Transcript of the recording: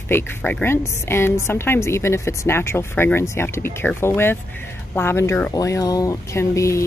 Fake fragrance, and sometimes even if it's natural fragrance, you have to be careful with. Lavender oil can be